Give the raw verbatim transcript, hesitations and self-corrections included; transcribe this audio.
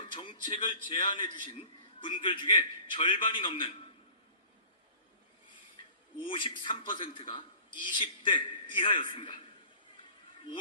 정책을 제안해 주신 분들 중에 절반이 넘는 오십삼 퍼센트가 이십 대 이하였습니다.